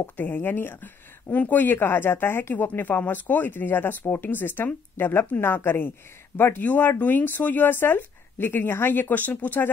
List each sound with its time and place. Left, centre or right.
0.0 s speech: left